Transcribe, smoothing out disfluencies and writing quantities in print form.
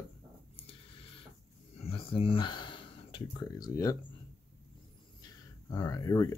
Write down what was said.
Nothing too crazy yet. All right, here we go.